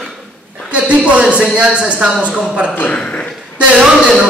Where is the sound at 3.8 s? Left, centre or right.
Centre.